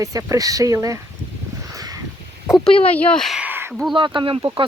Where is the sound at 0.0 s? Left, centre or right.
Right.